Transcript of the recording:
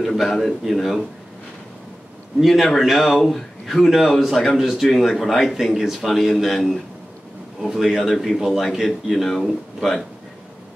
About it, you know. You never know. Who knows? Like, I'm just doing like what I think is funny, and then hopefully other people like it, you know. But